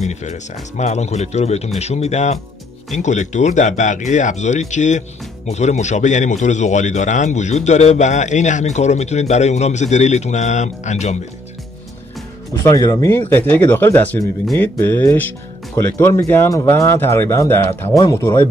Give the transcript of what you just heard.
مینی فرز هست. من الان collector رو بهتون نشون می‌دم. این collector در بقیه ابزاری که موتور مشابه، یعنی موتور زغالی دارن وجود داره و عین همین کار رو می‌تونید برای اونا مثل دریلتون هم انجام بدید. دوستان گرامی، قطعه که داخل تصویر می‌بینید بهش collector می‌گن و تقریبا در تمام موتورهای.